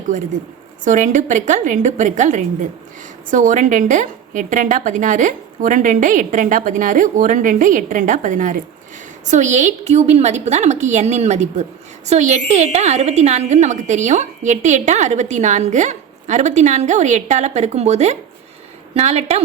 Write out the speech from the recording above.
வருது. ஸோ 2 பெருக்கல் 2 பெருக்கல் 2. ஸோ ஒரு ரெண்டு 8 ரெண்டா 16, ஒரு ரெண்டு 8 ரெண்டா 16, ஒரு ரெண்டு 8 ரெண்டா 16. ஸோ 8 கியூபின் மதிப்பு தான் நமக்கு எண்ணின் மதிப்பு. ஸோ 8 8 64ன்னு நமக்கு தெரியும். 8 8 64, 64 ஒரு 8ஆல் பெருக்கும்போது 4 8.